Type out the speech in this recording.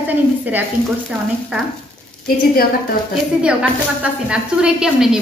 জানি দিছে, র্যাপিং করছে অনেকটা। কেচি দিয়েও কাটতে পারতাছি, কেচি দিয়েও কাটতে পারতাছি না, চুরে কেমনে নিব।